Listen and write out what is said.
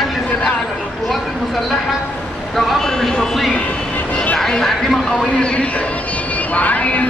المجلس الأعلى للقوات المسلحة ده أمر مش بسيط، ده عايز عزيمة قوية جدا وعايز.